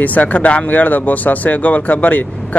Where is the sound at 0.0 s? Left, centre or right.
Left.